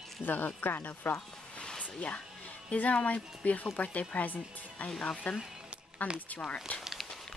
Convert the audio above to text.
The Grand Elf Rock. So yeah, these are all my beautiful birthday presents. I love them. And these two aren't.